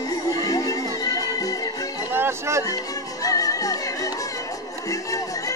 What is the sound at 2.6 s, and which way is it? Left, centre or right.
Music, left.